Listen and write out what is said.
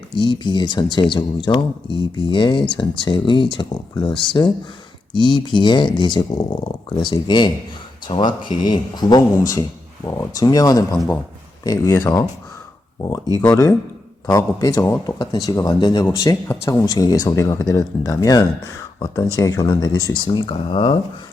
2b의 전체의 제곱이죠. 2b의 전체의 제곱 플러스 2b의 4제곱. 그래서 이게 정확히 9번 공식, 뭐 증명하는 방법에 의해서 뭐 이거를 더하고 빼죠. 똑같은 식을 완전제곱식 합차 공식에 의해서 우리가 그대로 둔다면 어떤 식의 결론 내릴 수 있습니까?